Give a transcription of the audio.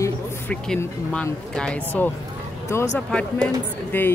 Freaking month, guys. So those apartments, they